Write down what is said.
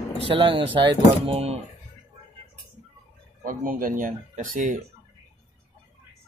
Isa lang ang side, wag mong ganyan kasi.